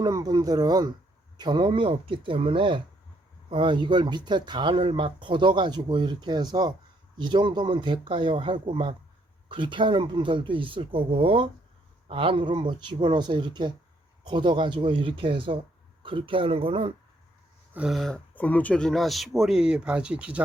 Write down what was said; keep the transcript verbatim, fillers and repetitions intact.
분들은 경험이 없기 때문에 어, 이걸 밑에 단을 막 걷어 가지고 이렇게 해서 이 정도면 될까요 하고 막 그렇게 하는 분들도 있을 거고, 안으로 뭐 집어넣어서 이렇게 걷어 가지고 이렇게 해서 그렇게 하는 거는 어, 고무줄이나 시보리 바지 기장.